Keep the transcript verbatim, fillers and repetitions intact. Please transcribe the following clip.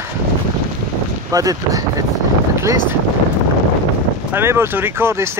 But it, it, at least I'm able to record this.